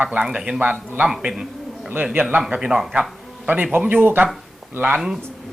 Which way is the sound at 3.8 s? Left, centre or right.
Right.